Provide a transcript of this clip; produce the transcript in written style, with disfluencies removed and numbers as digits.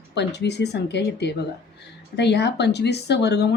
25 ही संख्या येते बघा. आता ह्या 25चं वर्गमूळ.